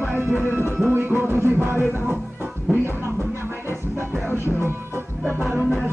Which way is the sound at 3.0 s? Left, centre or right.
Right.